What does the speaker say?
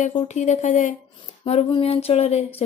କେଉଁଠି ଦେଖାଯାଏ? ମରୁଭୂମି ଅଞ୍ଚଳରେ।